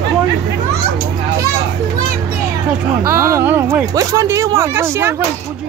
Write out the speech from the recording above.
Can't swim there. Which one? Hold on, wait. Which one do you want, Kasia? Wait, wait, wait.